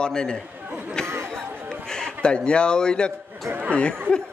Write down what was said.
នេះតែញយនឹក។